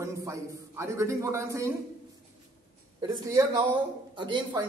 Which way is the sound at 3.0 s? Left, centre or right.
Centre.